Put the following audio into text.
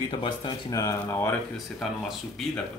Bastante na hora que você está numa subida.